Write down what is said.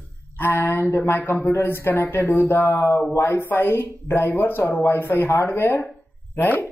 And my computer is connected with the Wi-Fi drivers or Wi-Fi hardware, right?